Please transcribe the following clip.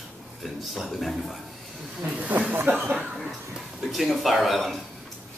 Been slightly magnified. The King of Fire Island.